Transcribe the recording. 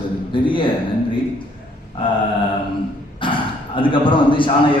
பெரிய நன்றி. அதுக்கப்புறம் வந்து ஷானையா.